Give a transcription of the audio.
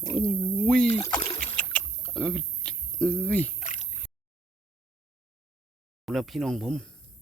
โอ้ย เอ้ย เอ้ย แล้วพี่น้องผม